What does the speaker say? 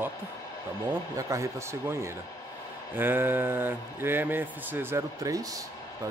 Tá bom? E a carreta cegonheira. Ele é MFC 03, tá,